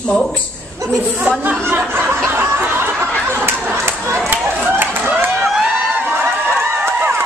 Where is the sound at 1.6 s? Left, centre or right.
Right.